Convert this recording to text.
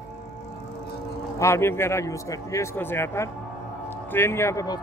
Army वगैरह use करती है इसको ज़्यादातर। ट्रेन यहाँ पे बहुत।